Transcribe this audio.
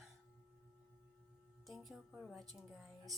Thank you for watching, guys.